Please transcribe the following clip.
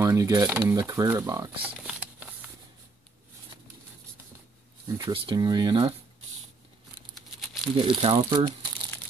One you get in the Carrera box. Interestingly enough, you get your caliper.